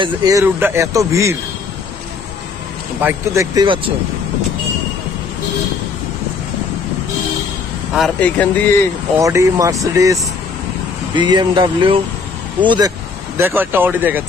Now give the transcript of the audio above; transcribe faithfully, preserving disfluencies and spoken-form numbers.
এই রুটটা এত ভিড়, বাইক তো দেখতেই পাচ্ছ। আর এইখান দিয়ে অডি, মার্সিডিজ, বিএমডাব্লিউ, ও দেখ দেখো একটা অডি দেখাচ্ছে।